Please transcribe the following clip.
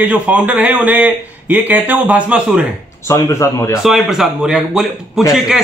जो फाउंडर हैं उन्हें ये कहते हैं वो भस्मासुर हैं। स्वामी प्रसाद मौर्य। स्वामी प्रसाद मौर्य बोले, पूछिए।